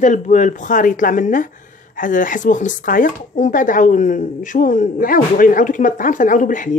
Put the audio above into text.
البخار يطلع منه، حسبوه 5 دقائق، ومن بعد عاود نعاودو، غادي نعاودو كيما الطعام، نعاودو بالحليب.